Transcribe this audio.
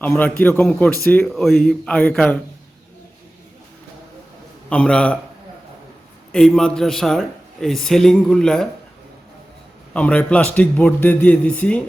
আমরা কীরকম করছি ওই আগেকার। আমরা এই মাদ্রাসার এই সেলিংগুলা আমরা প্লাস্টিক বোর্ড দিয়ে দিয়ে দিছি।